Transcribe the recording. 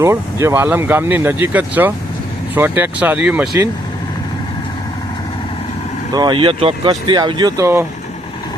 Road, જે વાલમ ગામની નજીક જ છે સોટેક્સ આર્યુ મશીન. તો અહીંયા ચોક્કસથી આવજો તો.